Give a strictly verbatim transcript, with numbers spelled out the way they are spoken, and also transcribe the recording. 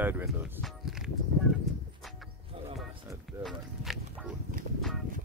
Side windows. Uh, yeah, man. Cool.